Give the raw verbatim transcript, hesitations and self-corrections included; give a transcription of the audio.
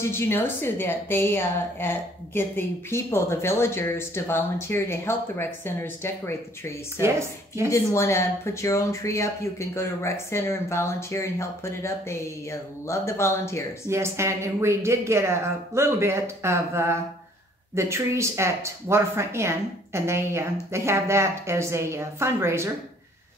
Did you know, Sue, that they uh, at, get the people, the villagers, to volunteer to help the rec centers decorate the trees? So if you Yes, yes. didn't want to put your own tree up, you can go to rec center and volunteer and help put it up. They uh, love the volunteers. Yes, and, and we did get a, a little bit of uh, the trees at Waterfront Inn, and they, uh, they have that as a uh, fundraiser.